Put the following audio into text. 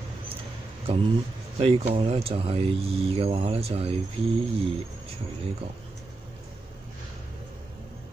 咁呢個咧就係2嘅話咧，就係 V2除呢個。